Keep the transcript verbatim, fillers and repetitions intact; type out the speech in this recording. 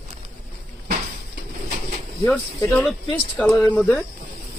Viewers, এটা হলো paste কালারের মধ্যে।